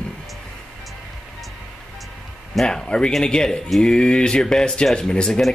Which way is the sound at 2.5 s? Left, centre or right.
Centre.